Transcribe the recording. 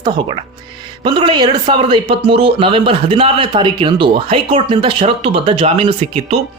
ಹೋಗೋಣ. ಬಂಧುಗಳೇ, 2023 ನವೆಂಬರ್ 16ನೇ ತಾರೀಕಿನಂದು ಹೈಕೋರ್ಟ್ನಿಂದ ಷರತ್ತುಬದ್ಧ ಜಾಮೀನು ಸಿಕ್ಕಿತ್ತು.